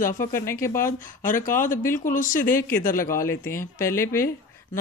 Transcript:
इजाफा करने के बाद हरकत बिल्कुल उससे देख के इधर लगा लेते हैं। पहले पे।